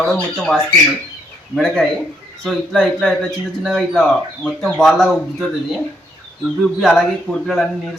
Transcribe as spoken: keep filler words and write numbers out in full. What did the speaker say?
మొత్తం వాసిపోయింది మెడకాయ. సో ఇట్లా ఇట్లా ఇట్లా చిన్న చిన్నగా ఇట్లా మొత్తం బాల్లాగా ఉబ్బుతుంది ఇది. ఉబ్బి ఉబ్బి అలాగే కోడిపిల్లలు అన్ని.